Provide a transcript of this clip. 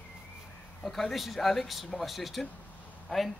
Okay, this is Alex, my assistant, and